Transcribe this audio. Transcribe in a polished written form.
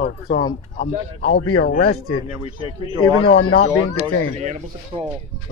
So I'll be arrested, And then we take your dog. even though I'm not being detained. The animal control.